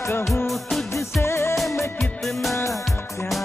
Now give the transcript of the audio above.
कहूँ तुझसे मैं कितना।